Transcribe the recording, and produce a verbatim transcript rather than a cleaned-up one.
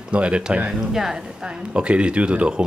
No, at that time. Yeah, I know. Yeah, at that time. Okay, this is due to the home.